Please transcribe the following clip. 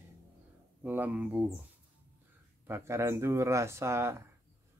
Lembu bakaran itu rasa.